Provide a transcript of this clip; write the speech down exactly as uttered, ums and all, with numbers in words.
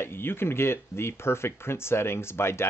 You can get the perfect print settings by